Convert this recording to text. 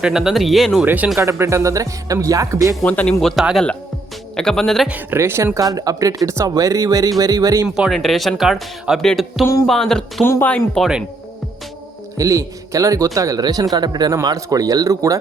ಅಂತಂದರೆ ಏನು? Ration card update ಅಂತಂದರೆ ನಮ್ಗೆ ಯಾಕೆ ಬೇಕು ಅಂತ ನಿಮ್ಗೆ ಗೊತ್ತಾಗಲ್ಲ. ಯಾಕಪ್ಪ ಅಂತಂದರೆ ration card update, it's a very very very very important. Ration card update ತುಂಬ ಅಂದರೆ ತುಂಬ ಇಂಪಾರ್ಟೆಂಟ್. ಇಲ್ಲಿ ಕೆಲವರಿಗೆ ಗೊತ್ತಾಗಲ್ಲ. ರೇಷನ್ ಕಾರ್ಡ್ ಅಪ್ಡೇಟನ್ನು ಮಾಡಿಸ್ಕೊಳ್ಳಿ ಎಲ್ಲರೂ ಕೂಡ.